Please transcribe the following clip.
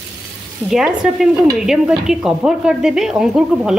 ଗ୍ୟାସ୍ର ଫ୍ଲେମ୍କୁ ମିଡ଼ିୟମ୍ କରିକି କଭର୍ କରିଦେବେ। ଅଙ୍ଗୁରକୁ ଭଲ।